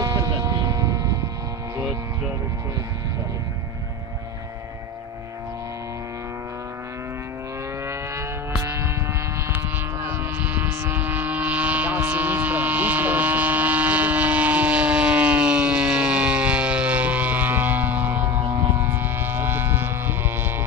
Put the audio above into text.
Super, brate. To je čovek, to je čovek. Opet nešto se. Da si ispravan, ispravan. Tako su.